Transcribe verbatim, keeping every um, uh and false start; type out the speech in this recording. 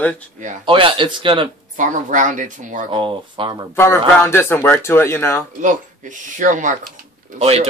Yeah. Oh yeah, it's gonna. Farmer Brown did some work. Oh, Farmer Brown. Farmer Brown did some work to it, you know. Look, show my. Oh wait.